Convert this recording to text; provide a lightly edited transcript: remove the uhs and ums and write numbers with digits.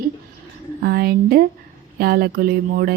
And యాలకులు ఈ మూడు.